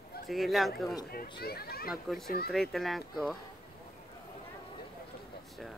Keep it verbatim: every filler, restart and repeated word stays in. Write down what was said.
Sige lang kung mag-concentrate na lang ko. So,